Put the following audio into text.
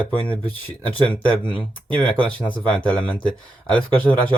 Powinny być, znaczy te, nie wiem, jak one się nazywają, te elementy, ale w każdym razie.